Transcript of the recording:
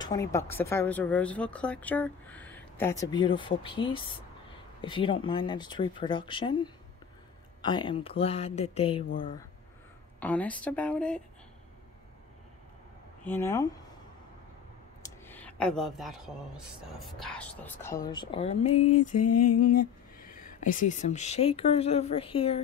20 bucks. If I was a Roseville collector, that's a beautiful piece. If you don't mind that it's reproduction, I am glad that they were honest about it. You know? I love that whole stuff. Gosh, those colors are amazing. I see some shakers over here.